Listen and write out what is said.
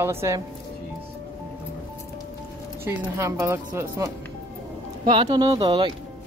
All the same. Cheese. Cheese and hamburger, so it's not. But I don't know though, like.